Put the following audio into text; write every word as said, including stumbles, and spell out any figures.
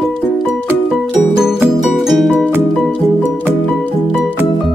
(no speech)